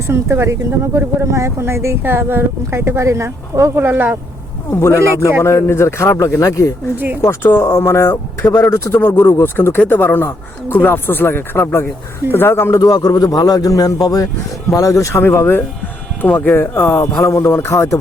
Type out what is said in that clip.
শুনতে পারি, কিন্তু আমার গরিব করে মায়া ফোনাই দেখা বা ওরকম খাইতে পারি না, ওগুলো লাভ বলে লাভ নেই, মানে নিজের খারাপ লাগে নাকি? জি। কষ্ট, মানে ফেভারিট হচ্ছে তোমার গরু গোস, কিন্তু খেতে পারো না, খুবই আফসোস লাগে, খারাপ লাগে। তো যাই হোক, আমরা দোয়া করবো যে ভালো একজন ম্যান পাবে, ভালো একজন স্বামী পাবে, তোমাকে ভালো মন্দ মানে খাওয়াইতে।